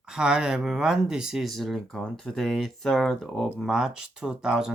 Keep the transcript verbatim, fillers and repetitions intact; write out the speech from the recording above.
Hi everyone, this is Lincoln. Today, third of March two thousand.